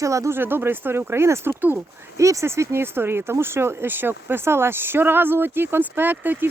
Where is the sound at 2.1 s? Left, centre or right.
Right.